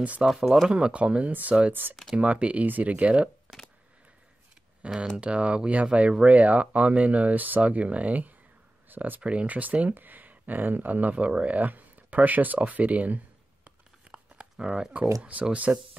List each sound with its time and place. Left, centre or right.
0.0 s speech: right
5.1 s speech: centre
9.2 s speech: centre
14.1 s a sound: centre
15.5 s speech: right